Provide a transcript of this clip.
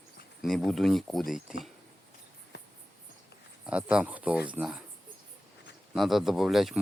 Не буду нікуди йти. А там хто зна. Надо добавлять.